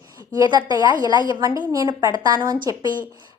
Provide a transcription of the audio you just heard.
ఏదత్తయ్య ఇలా ఇవ్వండి నేను పెడతాను అని చెప్పి.